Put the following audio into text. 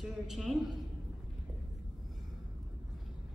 Through your chain.